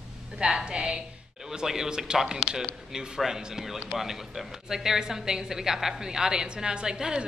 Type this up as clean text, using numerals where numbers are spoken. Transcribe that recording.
That day. It was like talking to new friends, and we were like bonding with them. It's like there were some things that we got back from the audience, and I was like, that is